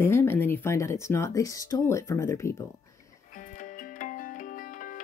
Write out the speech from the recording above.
Them, and then you find out it's not. They stole it from other people.